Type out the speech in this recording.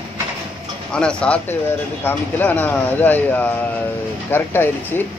ஆனால் சாப்பிட்டு வேறு எதுவும் காமிக்கல. ஆனால் அது கரெக்டாகிடுச்சு.